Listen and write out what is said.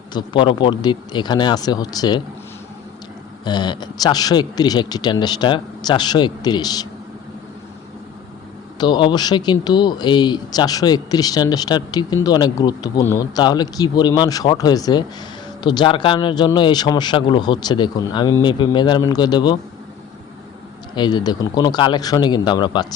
তো পরবর্তী এখানে আছে হচ্ছে 431 একটি ট্রানজিস্টার, 431। তো অবশ্যই কিন্তু এই 431 ট্রানজিস্টারটি কিন্তু অনেক গুরুত্বপূর্ণ। তাহলে কি পরিমাণ শর্ট হয়েছে, তো যার কারণের জন্য এই সমস্যাগুলো হচ্ছে। দেখুন আমি মেপে মেজারমেন্ট করে দেব। এই যে দেখুন কোনো কালেকশনই কিন্তু আমরা পাচ্ছি।